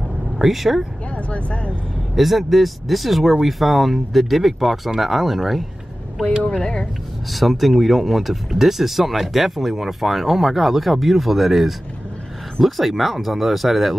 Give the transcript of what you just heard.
Are you sure? Yeah, that's what it says. Isn't this is where we found the Dybbuk box on that island, right? Way over there. Something we don't want to, this is something I definitely want to find. Oh my God, look how beautiful that is. Looks like mountains on the other side of that.